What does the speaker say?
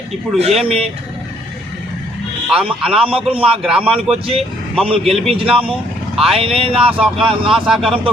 ఇప్పుడు ఏమి అనామకులు మా గ్రామానికి వచ్చి మమ్మల్ని గెలిపించినాము. ఆయనే నా సహకారంతో.